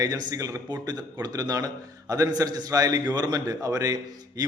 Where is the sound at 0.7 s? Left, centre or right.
Right.